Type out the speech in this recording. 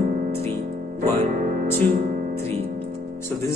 3 1 2 3. So this